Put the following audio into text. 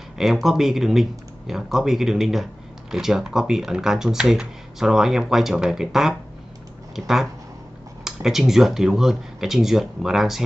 Anh em copy cái đường link nhá, copy cái đường link này, được chưa? Copy, ấn Ctrl C. Sau đó anh em quay trở về cái tab, cái trình duyệt thì đúng hơn, cái trình duyệt mà đang xem.